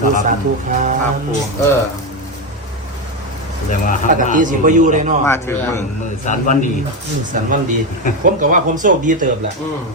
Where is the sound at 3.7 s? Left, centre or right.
Left.